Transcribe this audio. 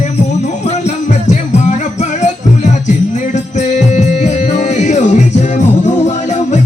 മൂന്നു വലം വെച്ച് വാഴപ്പഴക്കുല ചെന്നെടുത്തേ. നിരൂപിച്ച് മൂന്നു വലം.